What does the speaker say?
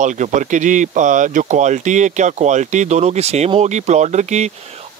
के ऊपर कि जी जो क्वालिटी है, क्या क्वालिटी दोनों की सेम होगी प्लॉडर की?